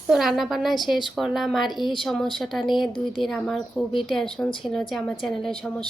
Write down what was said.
তো রান্নাবান্না শেষ করলাম। আর এই সমস্যাটা নিয়ে 2 দিন আমার খুবই টেনশন ছিল যে আমার চ্যানেলের সমস্যা।